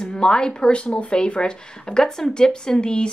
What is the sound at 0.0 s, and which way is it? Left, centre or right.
Speech, left.